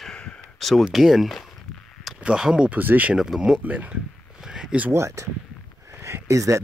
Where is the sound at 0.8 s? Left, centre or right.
Centre.